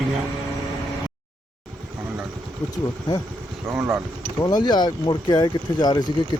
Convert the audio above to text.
سوہن لال۔ کچھ ہے؟ سوہن لال۔ سوہن لال جی، مڑ کے آئے، کتھے جا رہے سیگے؟